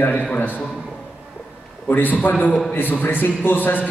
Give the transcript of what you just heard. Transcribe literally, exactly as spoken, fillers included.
El corazón. Por eso cuando les ofrecen cosas